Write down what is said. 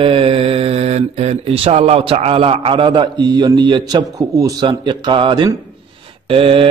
Insha Allahu tacaala cadhada iyo niyad jabku uusan iqaadin.